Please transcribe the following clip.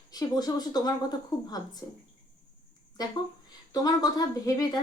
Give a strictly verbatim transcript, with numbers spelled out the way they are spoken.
সে বসে বসে তোমার কথা খুব ভাবছে। দেখো, তোমার কথা ভেবে তার।